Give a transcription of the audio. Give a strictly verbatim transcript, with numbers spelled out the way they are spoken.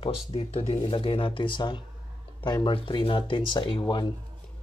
Tapos dito din ilagay natin sa timer three natin sa A one.